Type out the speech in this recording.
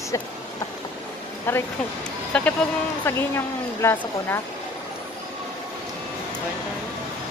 Aray ko. Sakit, wag mong sagihin yung braso ko na.